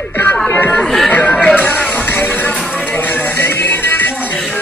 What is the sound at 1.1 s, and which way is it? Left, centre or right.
Music, left.